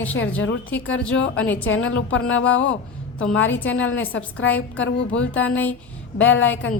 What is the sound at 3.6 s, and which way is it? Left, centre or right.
A woman's voice, left.